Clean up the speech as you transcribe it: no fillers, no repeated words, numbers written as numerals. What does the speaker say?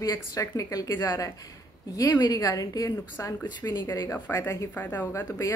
भी एक्सट्रैक्ट निकल के जा रहा है। ये मेरी गारंटी है, नुकसान कुछ भी नहीं करेगा, फ़ायदा ही फ़ायदा होगा। तो भैया।